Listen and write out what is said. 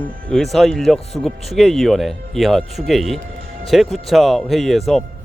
의사인력수급 추계위원회 이하 추계위 제9차 회의에서